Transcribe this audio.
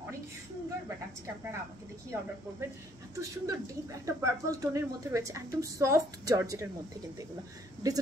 অনেক সুন্দর, বাট আজকে আপনারা আমাকে দেখিয়ে অর্ডার করবেন। এত সুন্দর ডিপ একটা পার্পল টোনের মধ্যে রয়েছে, একদম সফট জর্জেটের মধ্যে কিন্তু এগুলো।